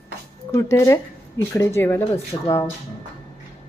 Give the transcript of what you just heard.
कुठे रे? इकडे जेवायला बसतात. वाव.